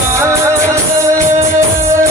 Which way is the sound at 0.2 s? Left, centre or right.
Right.